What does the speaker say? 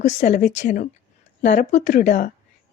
సెలవిచ్చెను. నరపుత్రుడా,